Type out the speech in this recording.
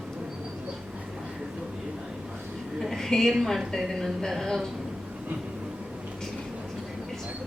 ಏನು ಮಾಡ್ತಾ ಇದ್ದೀನಂತ.